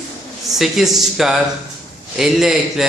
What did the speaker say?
8 çıkar, 50 ekle.